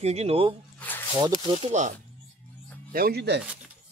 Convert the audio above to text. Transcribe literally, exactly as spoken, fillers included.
De novo, rodo pro outro lado, até onde der.